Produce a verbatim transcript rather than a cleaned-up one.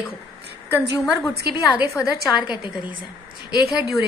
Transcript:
देखो, consumer goods की भी आगे फर्दर चार कैटेगरीज हैं। एक है ड्यूरेबल।